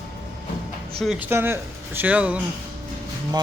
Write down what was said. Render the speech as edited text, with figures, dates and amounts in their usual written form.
Şu iki tane şey alalım.